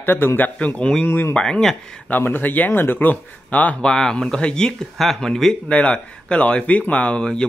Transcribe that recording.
Cái tường gạch còn nguyên nguyên bản nha, là mình có thể dán lên được luôn đó. Và mình có thể viết ha, mình viết đây là cái loại viết mà dùng.